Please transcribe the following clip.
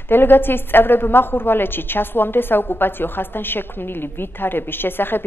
დელეგაციის წევრებმა ხურვალეთში ჩასვლამდე საოკუპაციო ხაზთან შექმნილი ვითარების შესახებ.